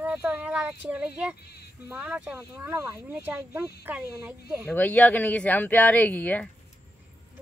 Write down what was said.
तो ये बात अच्छी लग रही है, मानो चाहे मत मानो, भाभी ने चाय एकदम काली बनाई है। भैया के नहीं से हम प्यारे की है।